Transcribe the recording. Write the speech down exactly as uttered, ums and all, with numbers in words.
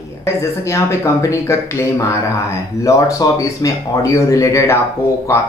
है। जैसा कि यहाँ पे कंपनी का क्लेम आ रहा है, लॉट्स ऑफ इसमें ऑडियो रिलेटेड आपको काफी।